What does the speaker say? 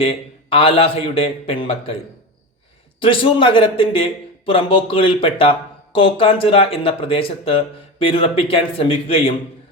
ആലാഹയുടെ പെൺമക്കൾ. തൃശൂർ നഗരത്തിന്റെ പുറമ്പോക്കുകളിൽപ്പെട്ട കോക്കാഞ്ചിറ എന്ന പ്രദേശത്ത് വേരുറപ്പിക്കാൻ ശ്രമിക്കുകയും